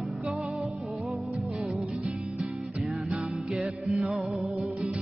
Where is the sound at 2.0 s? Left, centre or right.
Right.